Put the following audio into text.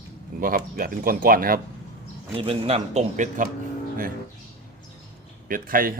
เห็นบ่ครับอยากเป็นก้อนๆนะครับ อันนี้เป็นน้ำต้มเป็ดครับนี่ เป็ดไข่